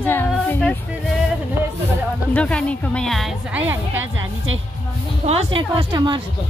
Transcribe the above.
दोकानेकोमा यहाँ आइहालेको आज हामी चाहिँ फर्स्ट यहाँ कस्टमर।